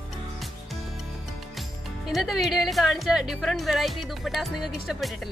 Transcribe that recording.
ഇന്നത്തെ വീഡിയോയിൽ കാണിച്ച ഡിഫറെന്റ് വെറൈറ്റി ദുപ്പട്ടാസ് നിങ്ങൾക്ക് ഇഷ്ടപ്പെട്ടിട്ടില്ലേ?